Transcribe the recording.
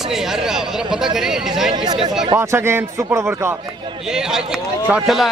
यार, मतलब पता करें डिजाइन किसका था। 5 गेंद सुपर ओवर का शॉट खेला।